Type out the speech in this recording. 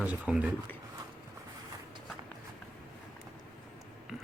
파란색 가운데 이렇게.